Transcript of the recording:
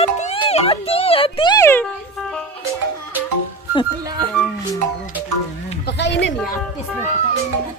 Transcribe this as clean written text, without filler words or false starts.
Ate! Ate! Ate! Pakainin niya, atis na pakainin.